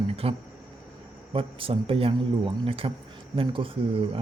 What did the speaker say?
นะครับ วัดสันปะยางหลวงนะครับ นั่นก็คือ